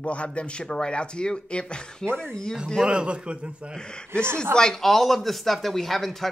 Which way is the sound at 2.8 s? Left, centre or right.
Right.